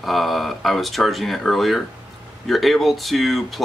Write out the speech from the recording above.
I was charging it earlier. You're able to